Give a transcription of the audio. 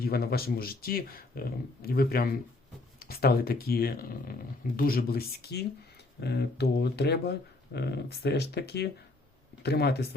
Вона в вашому житті, і ви прям стали такі дуже близькі, то треба все ж таки тримати.